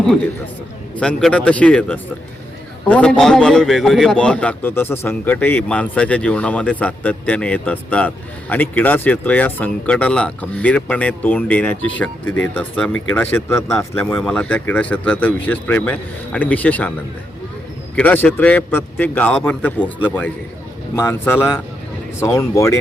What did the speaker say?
येत असतं, संकटं तशी येत असतात. जसं पाऊस बॉलर वेगवेगळे बॉल टाकतो, तसं संकटही माणसाच्या जीवनामध्ये सातत्याने येत असतात आणि क्रीडा क्षेत्र या संकटाला खंबीरपणे तोंड देण्याची शक्ती देत असतं. मी क्रीडा क्षेत्रात असल्यामुळे मला त्या क्रीडा क्षेत्राचं विशेष प्रेम आहे आणि विशेष आनंद आहे. क्रीडा क्षेत्र हे प्रत्येक गावापर्यंत पोहोचलं पाहिजे. माणसाला साऊंड बॉडी.